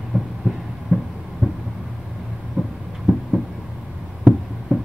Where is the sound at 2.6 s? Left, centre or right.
Right.